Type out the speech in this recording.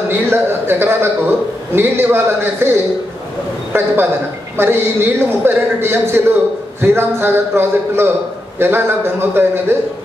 నీళ్ళ ఎకరాలకు నీళ్లు ఇవ్వాలనేసి ప్రతిపాదన. మరి ఈ నీళ్లు 32 టీఎంసీలు శ్రీరామ్ సాగర్ ప్రాజెక్టులో ఎలా లభ్యమవుతాయనేది.